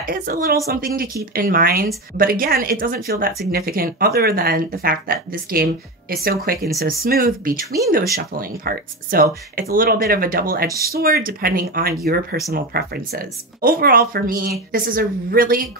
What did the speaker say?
It's a little something to keep in mind, but again, it doesn't feel that significant other than the fact that this game is so quick and so smooth between those shuffling parts. So it's a little bit of a double-edged sword depending on your personal preferences. Overall, for me, this is a really